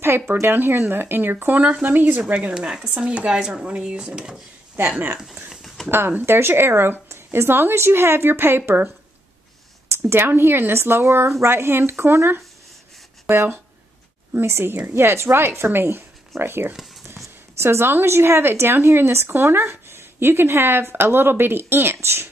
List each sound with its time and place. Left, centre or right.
0.0 s a woman's voice: right
2.5 s speech: centre
4.7 s speech: right
5.2 s a sound: centre
5.9 s a woman's voice: right
14.3 s a woman's voice: right